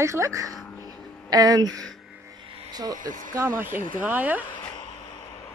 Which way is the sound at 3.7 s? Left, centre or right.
Right.